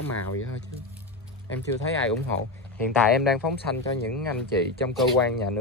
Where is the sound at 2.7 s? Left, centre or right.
Centre.